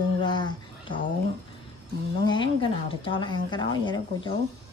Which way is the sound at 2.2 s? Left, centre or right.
Centre.